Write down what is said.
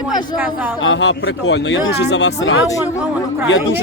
Сказал. Ага, прикольно. Я дуже за вас радий. А он Я дуже.